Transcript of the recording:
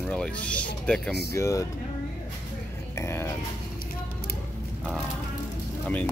Really stick them good. And I mean,